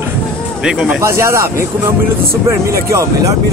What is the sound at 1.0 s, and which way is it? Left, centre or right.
Speech, right.